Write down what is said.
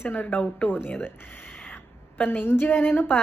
ഒരു ഡൗട്ട് തോന്നിയത്. അപ്പം നെഞ്ചുവേദനയെന്ന്.